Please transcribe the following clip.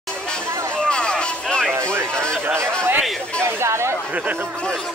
Quick, I got it. You got it? I'm quick.